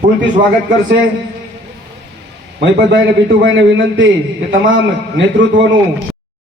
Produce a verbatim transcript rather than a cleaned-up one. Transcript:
ફૂલથી સ્વાગત કરશે. મહિપતભાઈ અને બીટુભાઈને વિનંતી કે તમામ નેતૃત્વનું.